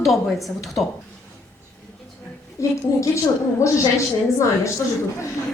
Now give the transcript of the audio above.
Подобається? От хто? Ну, який чоловік, ну, може, жінка, я не знаю, я ж теж тут.